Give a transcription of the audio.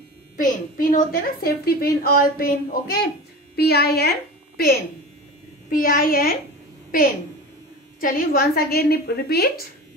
Pin. Pin होते हैं ना, safety pin, all pin. Okay, PIN pin, PIN pin. चलिए once again repeat.